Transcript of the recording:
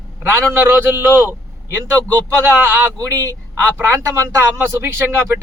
రానున్న రోజుల్లో ఎంతో గొప్పగా ఆ గుడి, ఆ ప్రాంతం అంతా అమ్మ సుభిక్షంగా.